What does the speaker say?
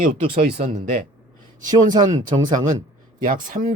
우뚝 서 있었는데 시온산 정상은 약